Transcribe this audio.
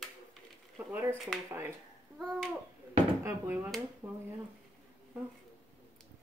What letters can we find? Blue. A blue letter? Well, yeah. Oh.